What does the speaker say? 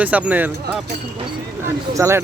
হয়েছে আপনার? হ্যাঁ, পছন্দ হয়েছে। চালায়।